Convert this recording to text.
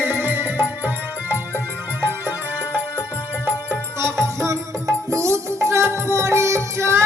তখন পুত্র পরিচয়।